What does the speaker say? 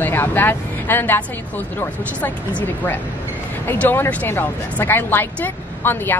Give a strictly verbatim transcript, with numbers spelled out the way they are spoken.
They have that. And then that's how you close the door. So it's just like easy to grip. I don't understand all of this. Like I liked it on the